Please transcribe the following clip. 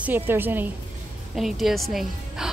See if there's any Disney.